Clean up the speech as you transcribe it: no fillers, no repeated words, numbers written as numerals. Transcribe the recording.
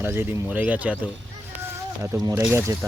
যেদিন মরে গেছে, এত এত মরে গেছে।